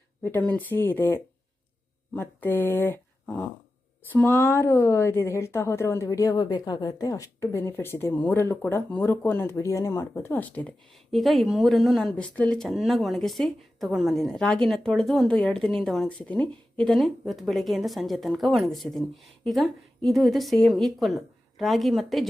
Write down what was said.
Vitamin C ಇದೆ, ಮತ್ತು ಸುಮಾರು ಇದಿದೆ. ಹೇಳ್ತಾ ಹೋದರೆ ಒಂದು ವಿಡಿಯೋ ಬೇಕಾಗುತ್ತೆ, ಅಷ್ಟು ಬೆನಿಫಿಟ್ಸ್ ಇದೆ ಮೂರಲ್ಲೂ ಕೂಡ. ಮೂರಕ್ಕೂ ಒಂದೊಂದು ವಿಡಿಯೋನೇ ಮಾಡ್ಬೋದು, ಅಷ್ಟಿದೆ. ಈಗ ಈ ಮೂರನ್ನು ನಾನು ಬಿಸಿಲಲ್ಲಿ ಚೆನ್ನಾಗಿ ಒಣಗಿಸಿ ತೊಗೊಂಡು ಬಂದಿದ್ದೀನಿ. ರಾಗಿನ ತೊಳೆದು ಒಂದು 2 ದಿನದಿಂದ ಒಣಗಿಸಿದ್ದೀನಿ. ಇದನ್ನೇ ಇವತ್ತು ಬೆಳಗ್ಗೆಯಿಂದ ಸಂಜೆ ತನಕ ಒಣಗಿಸಿದ್ದೀನಿ. ಈಗ ಇದು ಸೇಮ್ ಈಕ್ವಲ್ ರಾಗಿ ಮತ್ತು.